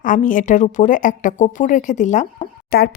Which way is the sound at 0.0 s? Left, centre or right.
Left.